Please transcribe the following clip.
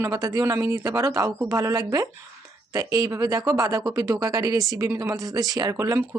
পাতা দিয়েও নামিয়ে নিতে পারো, তাও খুব ভালো লাগবে। তা এইভাবে দেখো বাঁধাকপির ধোকাকারি রেসিপি আমি তোমাদের সাথে শেয়ার করলাম। খুব।